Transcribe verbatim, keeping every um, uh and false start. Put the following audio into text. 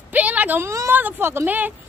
Spitting like a motherfucker, man.